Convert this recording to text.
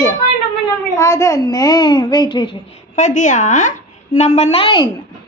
അതന്നെ. Wait wait wait. Fadiya, number 9.